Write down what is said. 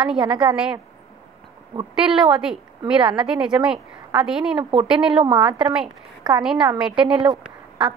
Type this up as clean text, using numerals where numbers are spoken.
అని అనగానే, పుట్టిల్లు అది మీరు అన్నది నిజమే, అది నేను పుట్టినిల్లు మాత్రమే, కానీ నా మెట్టినిల్లు.